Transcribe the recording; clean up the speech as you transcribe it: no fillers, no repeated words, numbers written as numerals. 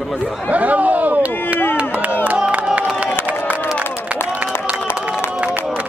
Bello!